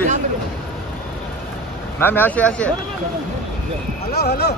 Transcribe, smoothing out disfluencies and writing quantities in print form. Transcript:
Ma'am यहाँ से, यहाँ से। Hello hello.